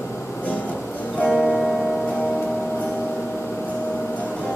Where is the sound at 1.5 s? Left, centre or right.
Centre.